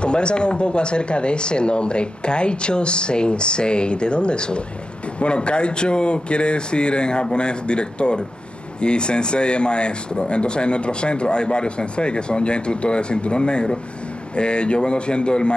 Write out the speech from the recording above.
Conversando un poco acerca de ese nombre, Kaicho Sensei, ¿de dónde surge? Bueno, Kaicho quiere decir en japonés director y Sensei es maestro. Entonces en nuestro centro hay varios sensei que son ya instructores de cinturón negro. Yo vengo siendo el